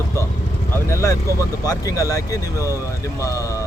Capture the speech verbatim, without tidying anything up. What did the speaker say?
ಅವನ್ನೆಲ್ಲ ಎತ್ಕೊಬಂದು ಪಾರ್ಕಿಂಗಲ್ಲಿ ಹಾಕಿ ನೀವು ನಿಮ್ಮ.